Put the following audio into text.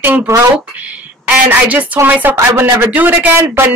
Broke, and I just told myself I would never do it again. But